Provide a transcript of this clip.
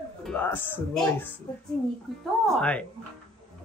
うわ、すごいっす。こっちに行くと、はい。